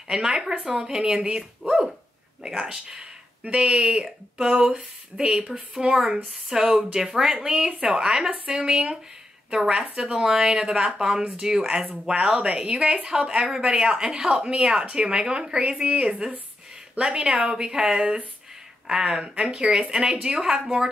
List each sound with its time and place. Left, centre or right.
0.1 s speech: centre
7.8 s speech: right